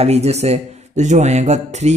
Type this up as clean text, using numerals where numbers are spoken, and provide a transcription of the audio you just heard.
આવી જશે. તો જો અહીંયા આગળ થ્રી.